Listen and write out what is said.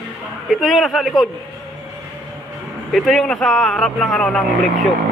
Ito yung nasa likod. Ito yung nasa harap ng ano ng brake shoe.